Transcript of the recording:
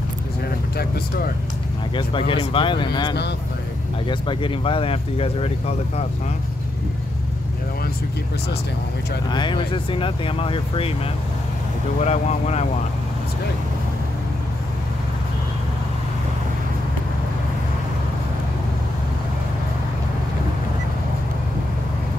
He's here to protect the store. I guess by getting violent, man. Mouth, like, I guess by getting violent after you guys already called the cops, huh? You're the ones who keep resisting when we try to be I ain't resisting nothing. I'm out here free, man. I do what I want when I want. That's great.